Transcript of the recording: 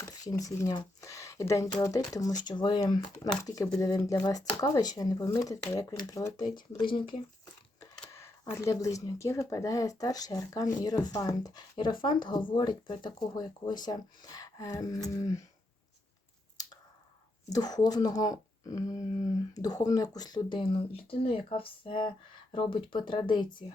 В кінці дня. І день пролетить, тому що ви, наскільки буде він для вас цікавий, що ви не помітите, як він пролетить, близнюки. А для близнюків випадає старший аркан Ієрофант. Ієрофант говорить про такого якогось духовну якусь людину, людину, яка все робить по традиціях.